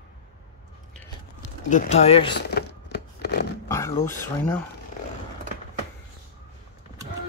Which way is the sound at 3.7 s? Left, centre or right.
Centre.